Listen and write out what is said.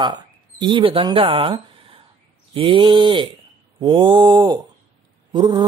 ఈ విధంగా ఏ, ఓ,